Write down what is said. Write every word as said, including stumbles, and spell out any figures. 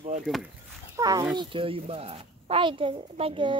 Come here. He wants to tell you bye. Bye, bye, good.